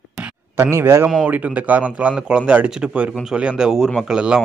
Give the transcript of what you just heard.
தண்ணி வேகமாக ஓடிட்டு இருந்த காரணத்தினால அந்த குழந்தை அடிச்சுட்டு போயிருக்குன்னு சொல்லி அந்த ஊர் மக்கள் எல்லாம்.